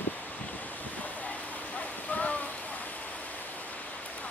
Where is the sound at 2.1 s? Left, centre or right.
Left.